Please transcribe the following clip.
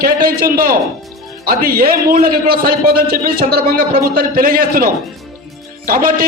కేటాయించిందో అది ఏ మూలకి కూడా సరిపోదని చెప్పి సందర్భంగా ప్రభుత్వాన్ని తెలియజేస్తున్నాం. కాబట్టి.